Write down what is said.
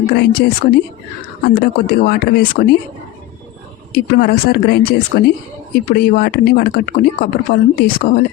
Grind చేసుకొని అందులో కొద్దిగా వాటర్ వేసుకొని ఇప్పుడు మరొకసారి గ్రైండ్ చేసుకొని ఇప్పుడు ఈ వాటర్ని వడకట్టుకుని కొబ్బరి పాలను తీసుకోవాలి.